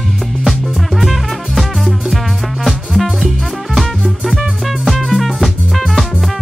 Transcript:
(no speech)